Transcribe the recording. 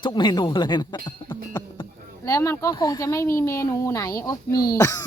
ทุกเมนูเลยนะ แล้วมันก็คงจะไม่มีเมนูไหน โอ๊ยมี